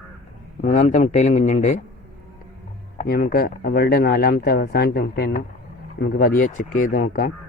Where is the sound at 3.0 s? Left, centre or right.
Left.